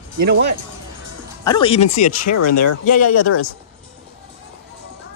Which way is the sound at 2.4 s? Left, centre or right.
Left.